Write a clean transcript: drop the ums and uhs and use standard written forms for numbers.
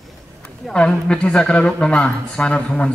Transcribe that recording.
Ja, und mit dieser Katalognummer 275.